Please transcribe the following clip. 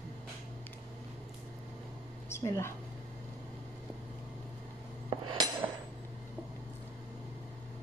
Bismillah.